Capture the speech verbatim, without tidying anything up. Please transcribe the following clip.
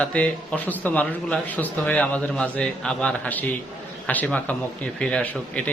যাতে অসুস্থ মানুষগুলা সুস্থ হয়ে আমাদের মাঝে আবার হাসি হাসি মাখা মুখ নিয়ে ফিরে আসুক, এটাই।